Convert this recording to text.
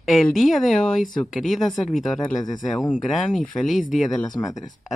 El día de hoy, su querida servidora les desea un gran y feliz Día de las Madres.